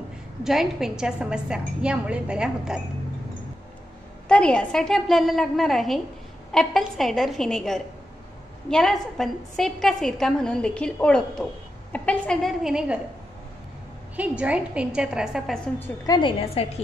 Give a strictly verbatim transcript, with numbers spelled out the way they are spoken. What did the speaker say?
Joint पेनच्या समस्या यामुळे बऱ्या होतात. तर यासाठी आपल्याला लागणार आहे ॲपल सायडर व्हिनेगर. यालाच आपण सेब का सिरका म्हणून देखील ओळखतो. ॲपल सायडर व्हिनेगर हे जॉईंट पेनच्या त्रासापासून सुटका देण्यासाठी.